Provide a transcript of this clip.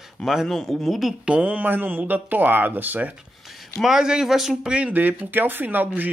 Mas não muda o tom, mas não muda a toada, certo? Mas ele vai surpreender, porque ao final do